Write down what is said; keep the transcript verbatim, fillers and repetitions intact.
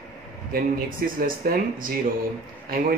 When x is less than zero, I am going